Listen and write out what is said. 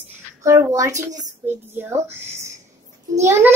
who are watching this video. You know.